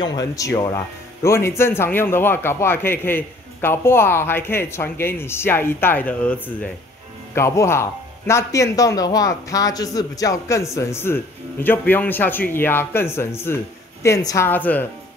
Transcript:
用很久啦。如果你正常用的话，搞不好还可以传给你下一代的儿子哎，搞不好。那电动的话，它就是比较更省事，你就不用下去压，更省事。电插着。